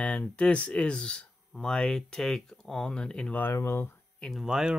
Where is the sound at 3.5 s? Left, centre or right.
Left.